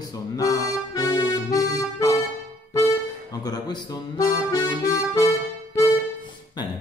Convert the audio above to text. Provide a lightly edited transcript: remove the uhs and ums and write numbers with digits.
Questo Napoli, pa, pa. Ancora questo Napoli, pa, pa. Bene.